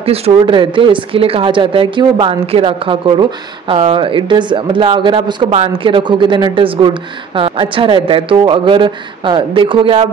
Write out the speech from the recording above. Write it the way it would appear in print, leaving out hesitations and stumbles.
आपकी स्टोर्ड रहती है। इसके लिए कहा जाता है कि वो बांध के रखा करो। It is मतलब अगर आप उसको बांध के रखोगे then it is good, अच्छा रहता है। तो अगर देखोगे आप।